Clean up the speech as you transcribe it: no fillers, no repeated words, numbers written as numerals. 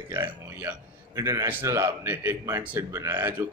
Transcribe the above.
के आए हों या इंटरनेशनल आपने एक माइंडसेट बनाया जो।